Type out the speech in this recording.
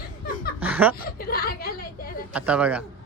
राग आलाय त्याला. आता बघा.